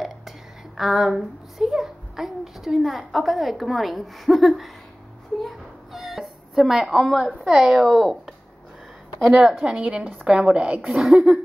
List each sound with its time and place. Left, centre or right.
0.7 s a child's voice: centre
5.9 s cat: centre
7.4 s a woman's voice: centre
9.3 s a woman's voice: centre
11.0 s a woman's voice: centre